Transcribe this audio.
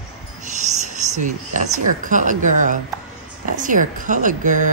Sweet. That's your color, girl. That's your color, girl.